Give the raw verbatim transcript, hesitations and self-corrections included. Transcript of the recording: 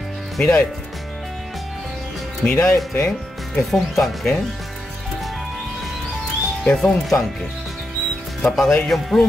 Mira este. Mira este, ¿eh? Es un tanque, ¿eh? Es un tanque. Tapadillo en pluma.